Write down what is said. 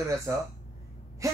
그래서.